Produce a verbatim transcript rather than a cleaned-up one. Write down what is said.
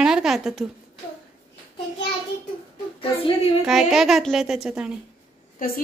खाणार का आता तू? कसले दिवे? काय काय घातलंय त्याच्यात आणि? कसले?